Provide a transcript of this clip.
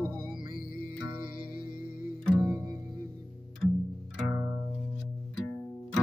Me.